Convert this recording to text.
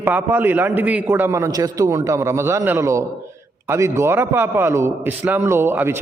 పాపాలు ఇలాంటివి కూడా మనం చేస్తూ ఉంటాం రమజాన్ నెలలో. అవి ఘోర పాపాలు. ఇస్లాంలో అవి.